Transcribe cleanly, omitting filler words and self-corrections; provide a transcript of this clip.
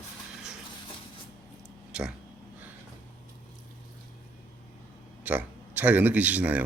자, 차이가 느껴지시나요?